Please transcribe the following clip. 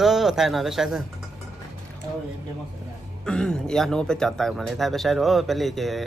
Thay nó phải sai sao? Giờ nó phải chọn tàu mà lấy thay phải sai đó phải lấy.